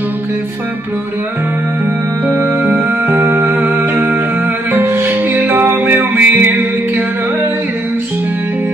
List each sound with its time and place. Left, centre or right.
2.2 s music: right